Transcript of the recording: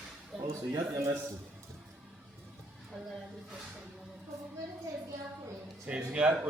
Olsun, yap yemezsin. Allah rahmet eylesin. Kabukları tezgaha koyun. Tezgaha.